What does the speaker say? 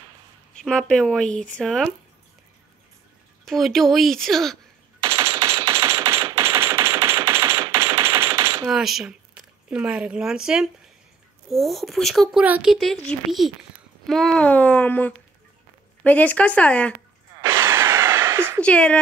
Și mă pe oiță. Pui de oiță. Așa. Nu mai are gloanțe. O, pușcă cu rachete RGB. Mamă. Vedeți casa aia? Sincer,